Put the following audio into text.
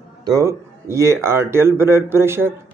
तो ये arterial blood pressure.